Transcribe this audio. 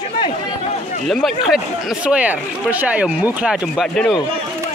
Lymboit Khrit na Swer pyrshah ïa u Mukhla jong Bah Dano.